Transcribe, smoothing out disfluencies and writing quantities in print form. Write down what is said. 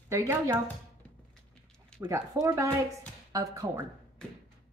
There you go, y'all. We got 4 bags of corn.